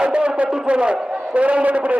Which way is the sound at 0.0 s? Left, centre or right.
Right.